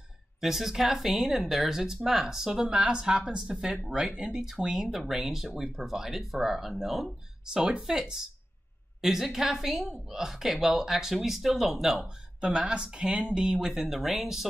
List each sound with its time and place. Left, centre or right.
0.4 s speech: centre
7.5 s speech: centre
12.4 s speech: centre